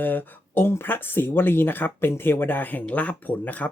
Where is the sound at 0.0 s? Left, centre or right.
Left.